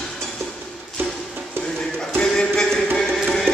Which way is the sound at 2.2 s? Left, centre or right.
Centre.